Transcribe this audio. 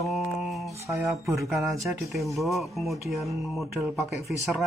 Saya borkan aja di tembok, kemudian model pakai visor.